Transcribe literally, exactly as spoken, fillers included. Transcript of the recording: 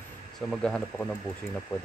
So maghahanap ako ng bushing na pwede.